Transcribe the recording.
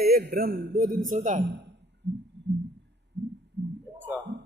एक ड्रम 2 दिन चलता है। अच्छा।